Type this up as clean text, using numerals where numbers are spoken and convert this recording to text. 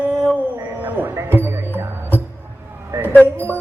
ว ได้เรื่อยๆจ้ะ ได้ม